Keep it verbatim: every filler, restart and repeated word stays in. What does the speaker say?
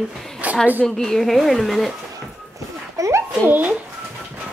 Allie's gonna get your hair in a minute. Okay.